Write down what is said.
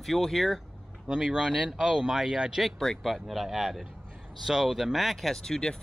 Fuel here. Let me run in. Oh, my Jake brake button that I added. So the Mack has two different.